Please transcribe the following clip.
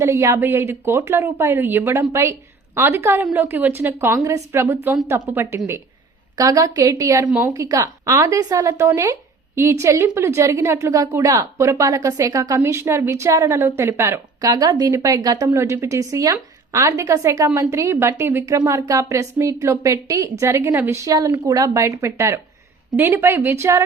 55 కోట్ల రూపాయలు ఇవ్వడంపై అధికారంలోకి వచ్చిన కాంగ్రెస్ ప్రభుత్వం తప్పుపట్టింది. కాగా కేటీఆర్ మౌఖిక ఆదేశాలతోనే ఈ చెల్లింపులు జరిగినట్లుగా కూడా పురపాలక శాఖ కమిషనర్ విచారణలో తెలిపారు. కాగా దీనిపై గతంలో డిప్యూటీ సీఎం, ఆర్థిక శాఖ మంత్రి భట్టి విక్రమార్క ప్రెస్ మీట్లో పెట్టి జరిగిన విషయాలను కూడా బయటపెట్టారు. దీనిపై విచారణ.